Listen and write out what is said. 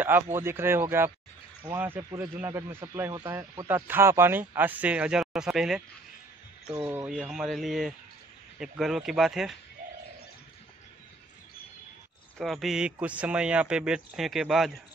आप वो दिख रहे होगे, आप वहाँ से पूरे जूनागढ़ में सप्लाई होता था पानी आज से हजारों साल पहले। तो ये हमारे लिए एक गर्व की बात है। तो अभी कुछ समय यहाँ पे बैठने के बाद।